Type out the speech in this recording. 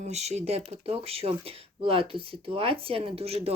Що йде поток, що була тут ситуація не дуже добра.